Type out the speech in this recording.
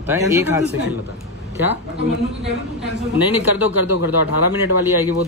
है, एक हाथ से खेलना था। क्या? नहीं नहीं, कर दो कर दो कर दो, 18 मिनट वाली आएगी वो।